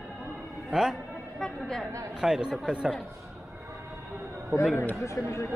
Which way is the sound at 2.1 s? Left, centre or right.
Centre.